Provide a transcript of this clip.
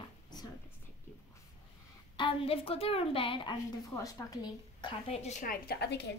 So let's take you off. They've got their own bed and they've got a sparkly carpet just like the other kids.